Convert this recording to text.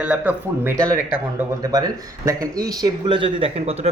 Laptop ফুল মেটালের একটা খণ্ড বলতে পারেন। দেখেন এই শেপগুলো যদি দেখেন কতটা।